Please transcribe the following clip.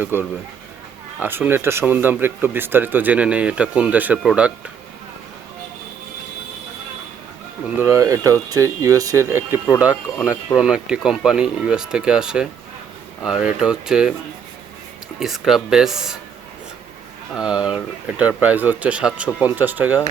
করবে। আসুন এটা সম্বন্ধে আমরা একটু বিস্তারিত জেনে নেই, এটা কোন দেশের প্রোডাক্ট। বন্ধুরা, এটা হচ্ছে ইউএসের একটি প্রোডাক্ট, অনেক পুরনো একটি কোম্পানি, ইউএস থেকে আসে। আর এটা হচ্ছে স্ক্রাব বেস, আর এটার প্রাইস হচ্ছে 750 টাকা।